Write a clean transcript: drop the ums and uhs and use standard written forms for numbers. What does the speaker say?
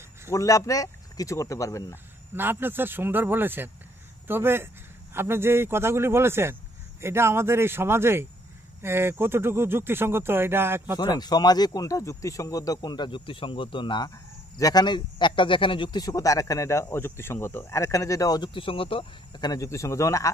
করলে আপনি কিছু করতে পারবেন না। না, আপনি স্যার সুন্দর বলেছেন, তবে আপনি যে এই কথাগুলি বলেছেন এটা আমাদের এই সমাজেই কতটুকু যুক্তিসঙ্গত এটা একমাত্র। শোনেন, সমাজে কোনটা যুক্তিসঙ্গত কোনটা যুক্তিসঙ্গত না, যেখানে একটা যেখানে যুক্তিসঙ্গত আরেকখানে এটা অযুক্তিসঙ্গত, আরেকখানে যেটা অযুক্তিসঙ্গত এখানে যুক্তিসঙ্গত। যেমন